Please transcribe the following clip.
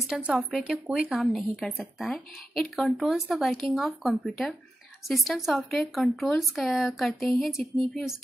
System software के कोई काम नहीं कर सकता है। It controls the working of computer. System software controls करते हैं जितनी भी।